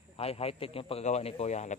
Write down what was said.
High-tech yung paggagawa ni Kuya.